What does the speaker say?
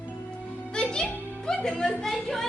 Тоді будемо знайомі.